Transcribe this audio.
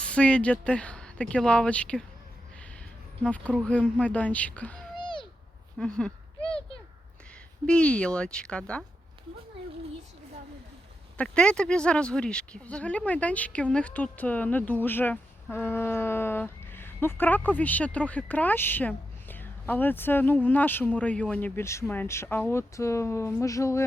Сидіти такі лавочки навкруги майданчика. Мгм. Білочка, да? Можна його їсти? Так де я тобі зараз горішки? Взагалі майданчики в них тут не дуже. Ну, в Кракові ще трохи краще, але це, ну, в нашому районі більш-менш. А от ми жили.